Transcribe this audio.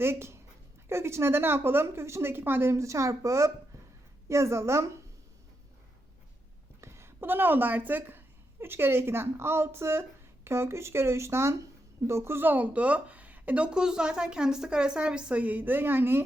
Kök içine de ne yapalım? Kök içindeki ifadelerimizi çarpıp yazalım. Bu da ne oldu artık? 3 kere 2'den 6, kök 3 kere 3'ten 9 oldu. 9 zaten kendisi karesel bir sayıydı. Yani